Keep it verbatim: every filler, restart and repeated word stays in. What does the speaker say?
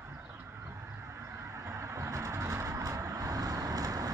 (no speech)